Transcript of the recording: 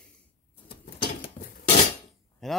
And